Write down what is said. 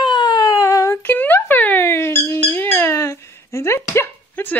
Knapper! Ja. En ja, goed zo.